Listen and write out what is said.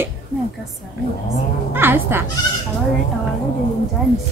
Menkasa, menkasa. Ah, Esther. Aware deɛ yɛngyae ne.